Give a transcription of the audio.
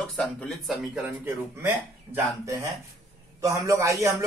संतुलित समीकरण के रूप में जानते हैं। तो हम लोग आइए हम लोग।